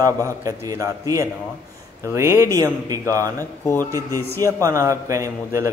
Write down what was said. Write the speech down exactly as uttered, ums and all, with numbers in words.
බහක් ඇති වෙලා තියෙනවා. රේඩියම් පිගාන කෝටි දෙසිය පනහක් වැනි මුදල.